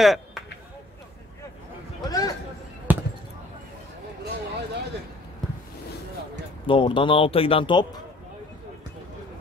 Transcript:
Doğrudan out'a giden top.